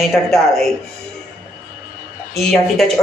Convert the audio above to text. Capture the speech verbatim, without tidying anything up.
I tak dalej. I jak widać.